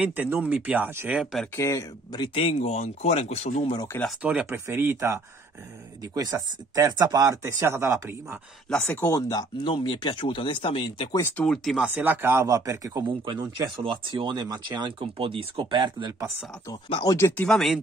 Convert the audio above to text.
Non mi piace perché ritengo ancora in questo numero che la storia preferita di questa terza parte sia stata la prima. La seconda non mi è piaciuta onestamente, quest'ultima se la cava perché comunque non c'è solo azione ma c'è anche un po' di scoperta del passato. Ma oggettivamente